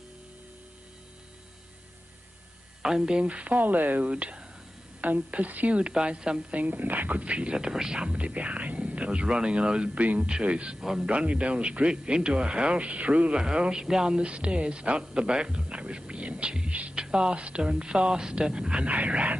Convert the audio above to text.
I'm being followed and pursued by something. And I could feel that there was somebody behind. I was running and I was being chased. I'm running down the street, into a house, through the house. Down the stairs. Out the back. And I was being chased. Faster and faster. And I ran.